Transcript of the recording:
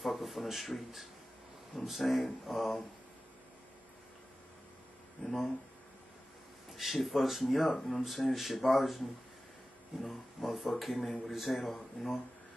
Motherfucker from the streets. You know what I'm saying? You know, shit fucks me up, you know what I'm saying? This shit bothers me. You know, motherfucker came in with his head off, you know?